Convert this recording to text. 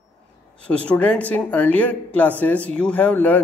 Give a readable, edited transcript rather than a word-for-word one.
So students, in earlier classes you have learned